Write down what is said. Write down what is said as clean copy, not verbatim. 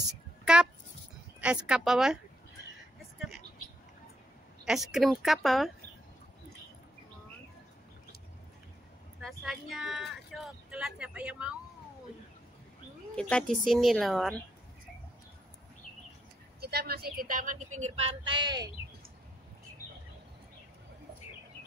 Cup, es cup apa? Es krim cup apa? Rasanya coklat, siapa yang mau? Kita di sini, Lor. Kita masih di taman di pinggir pantai.